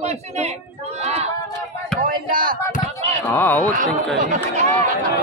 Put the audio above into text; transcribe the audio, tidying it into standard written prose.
Out, tingkai.